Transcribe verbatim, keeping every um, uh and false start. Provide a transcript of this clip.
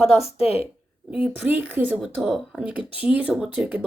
받았을 때 여기 브레이크에서부터 아니 이렇게 뒤에서부터 이렇게.